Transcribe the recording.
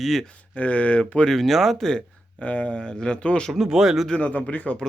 Її порівняти для того, щоб, ну, буває, людина там приїхала.